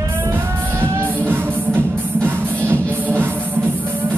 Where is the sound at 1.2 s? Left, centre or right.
Right.